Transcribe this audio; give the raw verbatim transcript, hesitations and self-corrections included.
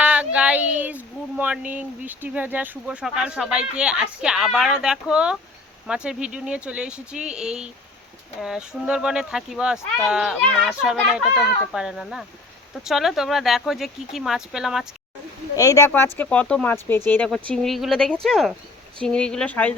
Guys, good morning, বৃষ্টি ভেজা শুভ সকাল সবাইকে। আজকে আবারও দেখো মাছের ভিডিও নিয়ে চলে এসেছি। এই সুন্দরবনে থাকি বস, তা মাছ হবে না এটা তো হতে পারে না, না? তো চলো তোমরা দেখো যে কি কি মাছ পেলাম আজকে। এই দেখো আজকে কত মাছ পেয়েছি। এই দেখো চিংড়িগুলো দেখেছো, চিংড়িগুলো সাইজ।